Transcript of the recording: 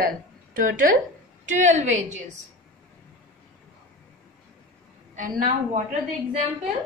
Total 12 edges. And now what are the example?